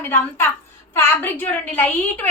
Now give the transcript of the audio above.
ఇదంతా ఫ్యాబ్రిక్ చూడండి, లైట్.